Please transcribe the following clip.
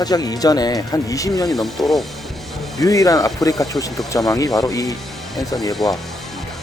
차지하기 이전에 한 20년이 넘도록 유일한 아프리카 출신 득점왕이 바로 이 앤서니 예보아입니다.